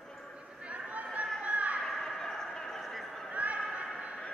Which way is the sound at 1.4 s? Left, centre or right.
Right.